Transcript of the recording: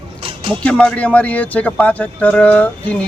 મુખ્ય માગણી અમારી એ છે કે 5 હેક્ટરથી.